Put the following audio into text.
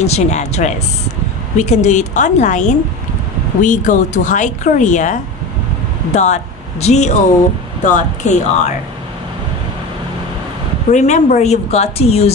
An address. We can do it online. We go to hikorea.go.kr. Remember, you've got to use